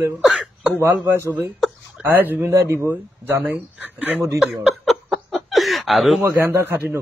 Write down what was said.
মোক ভাল পায় চবেই, আহে জুবিন দাই দিবই জানেই, এতিয়া মই দি দিওঁ আৰু। মই ঘেণ্টা খাতি।